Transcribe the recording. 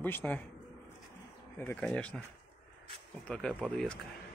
Обычно это, конечно, вот такая подвеска.